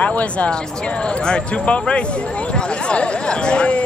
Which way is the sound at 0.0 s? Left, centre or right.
Left.